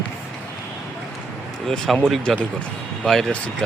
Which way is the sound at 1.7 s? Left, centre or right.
Centre.